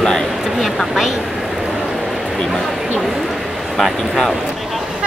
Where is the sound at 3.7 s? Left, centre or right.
Centre.